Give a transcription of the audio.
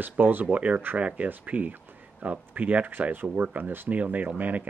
Disposable Airtraq SP pediatric size will work on this neonatal mannequin.